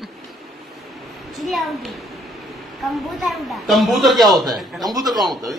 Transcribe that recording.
चिड़िया उड़ी, कबूतर उड़ा। कबूतर क्या होता है? कबूतर कौन होता है?